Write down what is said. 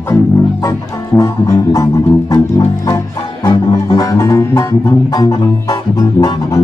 (no speech)